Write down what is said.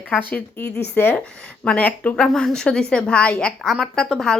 খাসির ই দিছে, মানে এক টুকরা মাংস দিছে ভাই। আমারটা তো ভালো।